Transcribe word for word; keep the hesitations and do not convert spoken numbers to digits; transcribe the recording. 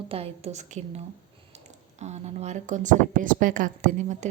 ಆಯಿತು ಸ್ಕಿನ್ನು. ನಾನು ವಾರಕ್ಕೊಂದ್ಸರಿ face pack ಹಾಕ್ತೀನಿ ಮತ್ತು.